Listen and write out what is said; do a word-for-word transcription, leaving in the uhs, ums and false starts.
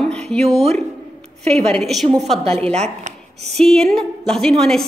Your favorite، شيء مفضل إلك. Scene، لاحظين هون.